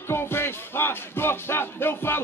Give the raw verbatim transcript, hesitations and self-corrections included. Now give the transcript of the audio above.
Convém, agora eu falo.